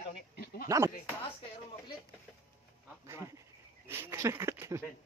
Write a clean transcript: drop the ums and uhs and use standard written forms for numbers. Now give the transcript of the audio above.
Naman. Taas kay aron mapilit.